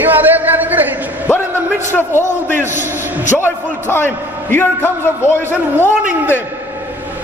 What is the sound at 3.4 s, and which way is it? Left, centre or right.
A man's voice, left.